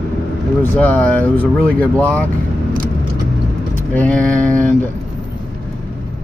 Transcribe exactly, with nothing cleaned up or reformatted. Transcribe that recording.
It was, uh, it was a really good block, and